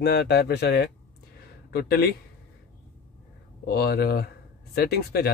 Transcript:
Tyre pressure है totally. और settings पे जाते।